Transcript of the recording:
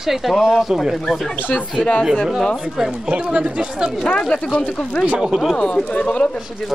To takie młode. Wszyscy razem, no. Tak, dlatego on tylko wyjął. No. Z powrotem pójdzie.